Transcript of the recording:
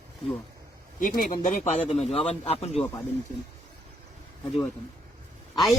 જુઓ, એક નહીં પણ દરેક પાદર તમે જુઓ. આ પણ જુઓ, પાદર નીચે. આ જુઓ તમે. આ.